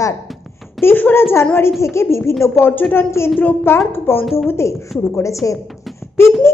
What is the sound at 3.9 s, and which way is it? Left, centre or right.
Speech, left.